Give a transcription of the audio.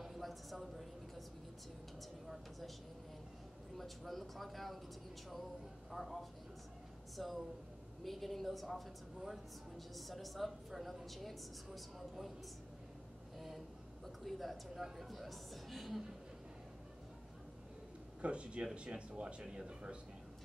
We like to celebrate it because we get to continue our possession and pretty much run the clock out and get to control our offense. So me getting those offensive boards would just set us up for another chance to score some more points. And luckily that turned out great for us. Coach, did you have a chance to watch any of the first game?